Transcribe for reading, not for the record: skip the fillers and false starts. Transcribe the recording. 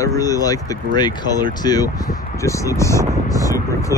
I really like the gray color too. Just looks super clean.